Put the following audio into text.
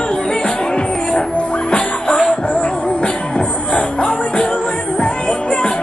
All we do is lay.